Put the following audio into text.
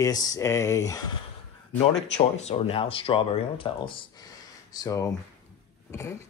Is a Nordic Choice, or now Strawberry Hotels. So.